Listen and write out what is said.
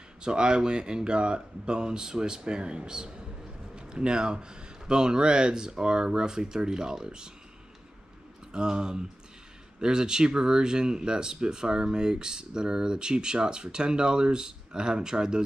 So I went and got Bone Swiss bearings. Now, Bone Reds are roughly $30. There's a cheaper version that Spitfire makes that are the cheap shots for $10. I haven't tried those.